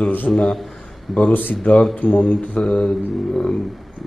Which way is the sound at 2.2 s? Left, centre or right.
Left.